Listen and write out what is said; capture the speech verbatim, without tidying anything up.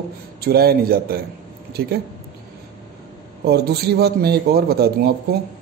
चुराया नहीं जाता है, ठीक है। और दूसरी बात मैं एक और बता दूं आपको।